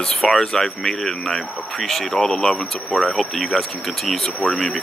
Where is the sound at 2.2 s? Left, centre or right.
Left.